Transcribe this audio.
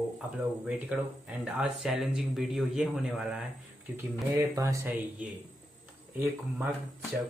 आप लोग वेट करो। एंड आज चैलेंजिंग वीडियो ये होने वाला है क्योंकि मेरे पास है ये एक मग।